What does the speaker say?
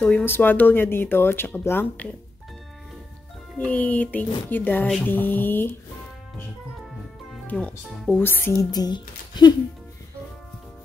So, yung swaddle niya dito, tsaka blanket. Yay! Thank you, Daddy. Yung OCD.